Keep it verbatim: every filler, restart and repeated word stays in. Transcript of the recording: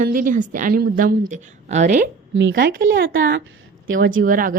नंदिनी हसते आणि मुद्दाम म्हणते, अरे मी काय केले आता? तेव्हा जीवा रागात.